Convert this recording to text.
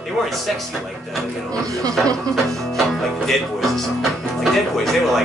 They weren't sexy like the, you know, like the Dead Boys or something like that. Like Dead Boys, they were like.